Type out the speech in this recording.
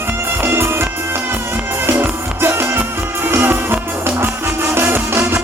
เจ้า